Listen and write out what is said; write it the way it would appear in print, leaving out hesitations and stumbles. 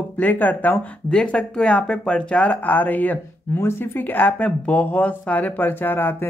Play करता हूँ, देख सकते हो यहाँ पे प्रचार आ रही है। म्यूजिफिक ऐप में बहुत सारे प्रचार आते हैं।